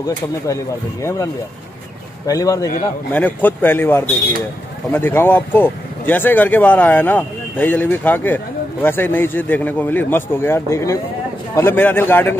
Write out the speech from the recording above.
हो गए, सबने पहली बार देखी है। इमरान भैया पहली बार देखी ना? मैंने खुद पहली बार देखी है। और मैं दिखाऊं आपको, जैसे घर के बाहर आया ना दही जलेबी खा के, वैसे ही नई चीज़ देखने को मिली। मस्त हो गया यार देखने, मतलब मेरा दिल गार्डन।